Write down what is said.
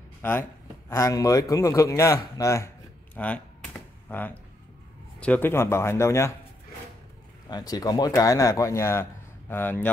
Đấy, hàng mới cứng khựng khựng nhá. Đây. Đấy. Đấy. Chưa kích hoạt bảo hành đâu nhá. Đấy, chỉ có mỗi cái là gọi nhà nhập.